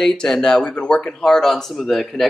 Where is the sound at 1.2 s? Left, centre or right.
Centre.